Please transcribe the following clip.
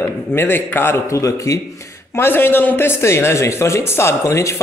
Melecaram tudo aqui. Mas eu ainda não testei, né, gente? Então a gente sabe, quando a gente